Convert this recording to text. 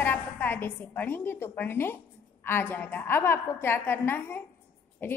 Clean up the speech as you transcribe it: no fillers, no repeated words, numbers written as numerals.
आप कायदे से पढ़ेंगे तो पढ़ने आ जाएगा। अब आपको क्या करना है?